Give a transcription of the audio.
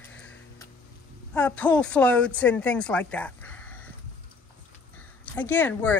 pool floats and things like that. Again, we're